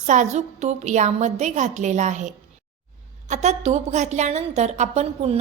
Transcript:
साजूक तूप यामध्ये घातलेलं आहे. आता तूप घातल्यानंतर आपण पुन्हा